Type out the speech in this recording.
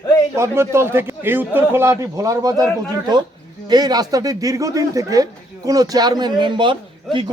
কদমেরতল থেকে এই উত্তর খোলাহাটি ভোলার বাজার পর্যন্ত এই রাস্তাটি দীর্ঘদিন থেকে কোনো চেয়ারম্যান মেম্বার কি।